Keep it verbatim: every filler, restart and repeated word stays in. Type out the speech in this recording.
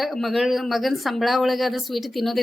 ಮಗಳ ಮಗನ ಸಂಬಳ ಒಳಗೆ ಅದು ಸ್ವೀಟ್ ತಿನ್ನೋದು.